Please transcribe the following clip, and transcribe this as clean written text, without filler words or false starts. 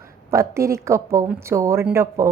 പത്തിരിക്കൊപ്പവും ചോറിന്റെ ഒപ്പവും.